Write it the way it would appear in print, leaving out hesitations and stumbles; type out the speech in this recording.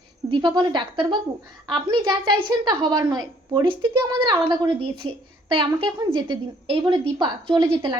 দীপা বলে, ডাক্তারবাবু আপনি যা চাইছেন তা হবার নয়, পরিস্থিতি আমাদের আলাদা করে দিয়েছে, তাই আমাকে এখন যেতে দিন। এই বলে দীপা চলে যেতে লাগে।